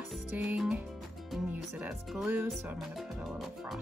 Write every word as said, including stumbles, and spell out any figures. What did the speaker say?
Frosting and use it as glue, so I'm gonna put a little frosting.